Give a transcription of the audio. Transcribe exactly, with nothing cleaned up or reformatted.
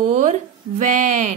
Went.